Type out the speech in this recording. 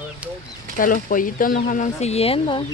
Hasta los pollitos nos andan siguiendo.